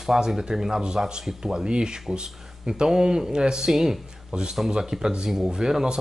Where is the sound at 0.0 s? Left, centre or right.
Centre.